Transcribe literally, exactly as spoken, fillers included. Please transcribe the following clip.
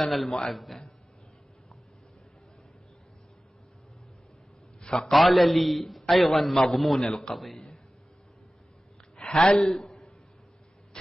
المؤذن. فقال لي أيضا مضمون القضية: هل